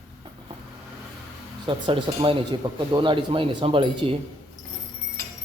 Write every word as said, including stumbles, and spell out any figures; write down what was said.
सात साडेसात महिन्याची, फक्त दोन अडीच महिने सांभाळायची.